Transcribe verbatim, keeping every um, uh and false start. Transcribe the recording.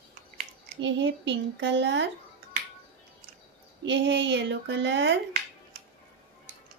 ये है pink colour, ये है येलो कलर।